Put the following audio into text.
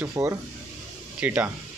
To 4 theta.